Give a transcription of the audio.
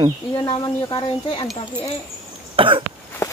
Iya naman yo karencean tapi.